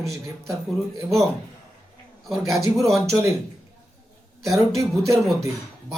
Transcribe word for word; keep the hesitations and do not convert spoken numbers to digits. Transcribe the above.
Police গ্রেপ্তার করুক এবং আমার গাজীপুর অঞ্চলের তেরোটি বুথের মধ্যে।